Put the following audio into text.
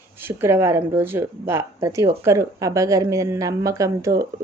శుక్రవారం రోజు ప్రతి ఒక్కరూ బాబాగారి మీద నమ్మకంతో.